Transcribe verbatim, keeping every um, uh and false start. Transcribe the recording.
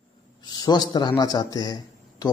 स्वस्थ रहना चाहते हैं। तो।